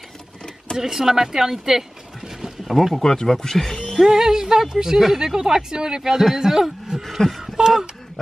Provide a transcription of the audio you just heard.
Direction la maternité. Ah bon, pourquoi tu vas accoucher? Je vais accoucher, j'ai des contractions, j'ai perdu les eaux. Oh.